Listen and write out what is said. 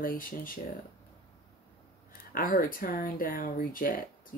Relationship. I heard turn down, reject.